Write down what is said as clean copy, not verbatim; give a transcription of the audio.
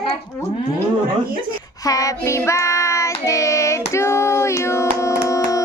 Happy birthday to you.